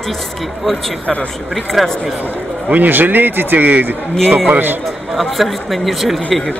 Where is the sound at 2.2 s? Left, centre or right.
Right.